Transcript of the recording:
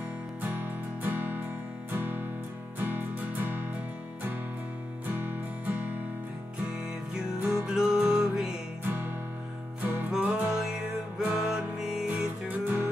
I give you glory for all you brought me through.